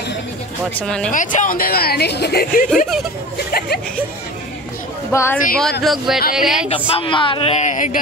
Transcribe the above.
बहुत सामान है। अच्छा, बाहर बहुत लोग बैठे हैं, गप्पा मार रहे हैं।